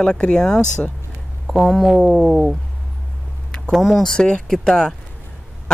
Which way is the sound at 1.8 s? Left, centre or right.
Centre.